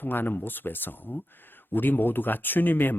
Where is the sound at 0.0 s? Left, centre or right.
Left.